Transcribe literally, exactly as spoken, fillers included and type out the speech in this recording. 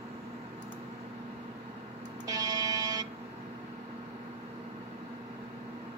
(no speech)